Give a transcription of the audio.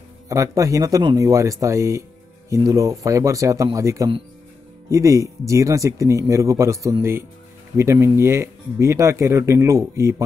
రక్తహీనతను నివారిస్తాయి. ఇందులో ఫైబర్ శాతం అధికం. ఇది జీర్ణశక్తిని మెరుగుపరుస్తుంది. Vitamin A, beta కెరోటిన్లు ఈ